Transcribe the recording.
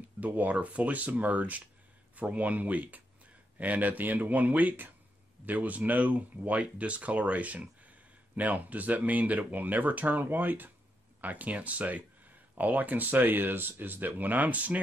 The water fully submerged for 1 week. And at the end of 1 week, there was no white discoloration. Now, does that mean that it will never turn white? I can't say. All I can say is that when I'm snaring